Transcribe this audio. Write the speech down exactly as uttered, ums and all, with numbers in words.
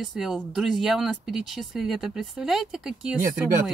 Друзья у нас перечислили это, представляете, какие суммы? Нет, Ребят,